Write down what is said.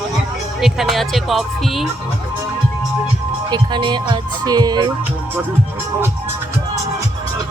এখানে আছে কফি, এখানে আছে।